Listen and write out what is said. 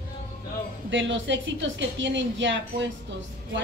De los éxitos que tienen ya puestos, ¿cuál